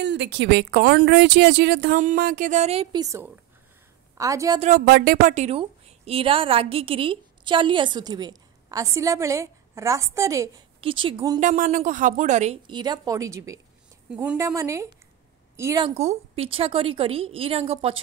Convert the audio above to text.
ଦେଖିବେ କ'ଣ ରହିଛି ଆଜିର ଧମାକେଦାର ଏପିସୋଡ଼। ଆଜାଦର ବର୍ଥଡେ ପାର୍ଟିରୁ ଇରା ରାଗିକିରି ଚାଲି ଆସୁଥିବେ। ଆସିଲା ବେଳେ ରାସ୍ତାରେ କିଛି ଗୁଣ୍ଡାମାନଙ୍କ ହାବୁଡ଼ରେ ଇରା ପଡ଼ିଯିବେ। ଗୁଣ୍ଡାମାନେ ଇରାଙ୍କୁ ପିଛା କରି କରି ଇରାଙ୍କ ପଛ।